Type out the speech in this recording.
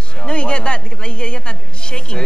No, you get that shaking.